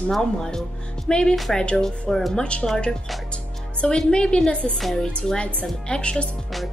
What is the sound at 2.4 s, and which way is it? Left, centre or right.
Speech, left.